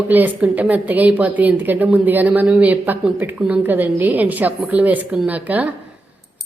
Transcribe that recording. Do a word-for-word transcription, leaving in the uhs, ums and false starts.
ముక్కలు వేసుకుంటే మెత్తగా అయిపోతాయి, ఎందుకంటే ముందుగానే మనం వేపు పక్కన పెట్టుకున్నాం కదండి. ఎండు చేప ముక్కలు వేసుకున్నాక.